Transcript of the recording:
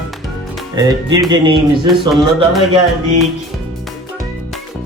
Evet, bir deneyimizin sonuna daha geldik.